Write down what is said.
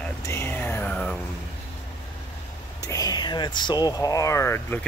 Damn. Damn, it's so hard. Look